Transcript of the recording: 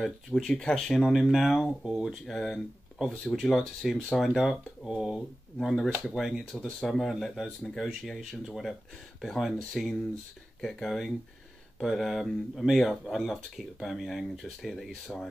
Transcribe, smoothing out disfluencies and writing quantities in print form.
Would you cash in on him now, or would you, obviously, would you like to see him signed up, or run the risk of waiting it till the summer and let those negotiations or whatever behind the scenes get going? But me, I'd love to keep Aubameyang and just hear that he's signed.